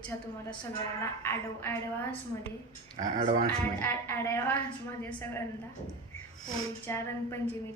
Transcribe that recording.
तुम्हाला सगळ्यांना ॲडव्हान्समध्ये. ॲडव्हान्स. ॲडव्हान्समध्ये सगळ्यांना होळीच्या, रंगपंचमी.